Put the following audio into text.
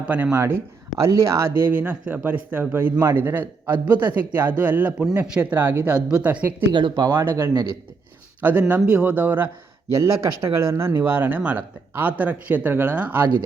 ಮಾಡಿ ಅಲ್ಲಿ ಆ ದೇವಿನ ಇದು ಮಾಡಿದರೆ ಅದ್ಭುತ ಶಕ್ತಿ. ಅದು ಎಲ್ಲ ಪುಣ್ಯಕ್ಷೇತ್ರ ಆಗಿದೆ. ಅದ್ಭುತ ಶಕ್ತಿಗಳು, ಪವಾಡಗಳು ನಡೆಯುತ್ತೆ. ಅದನ್ನು ನಂಬಿ ಹೋದವರ ಎಲ್ಲ ಕಷ್ಟಗಳನ್ನು ನಿವಾರಣೆ ಮಾಡುತ್ತೆ. ಆ ಥರ ಕ್ಷೇತ್ರಗಳ ಆಗಿದೆ.